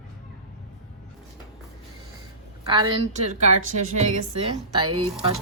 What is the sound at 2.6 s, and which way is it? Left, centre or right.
Speech, centre.